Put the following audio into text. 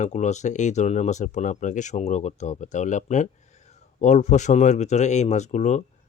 আছে, এই ধরনের মাছের পোনা আপনাকে সংগ্রহ করতে হবে। তাহলে আপনার অল্প সময়ের ভিতরে এই মাছগুলো।